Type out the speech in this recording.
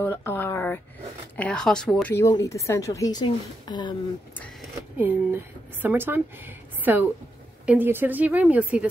Our hot water. You won't need the central heating in summertime. So in the utility room, you'll see the